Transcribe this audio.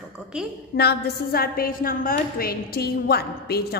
Okay, now this is our page number 21. Page